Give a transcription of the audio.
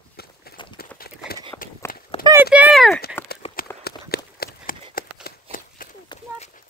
Right there!